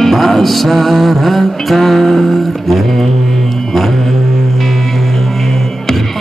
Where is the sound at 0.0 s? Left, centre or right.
Centre.